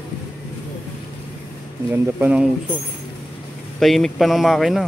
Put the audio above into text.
Ang ganda pa ng usok. Tahimik pa ng makina.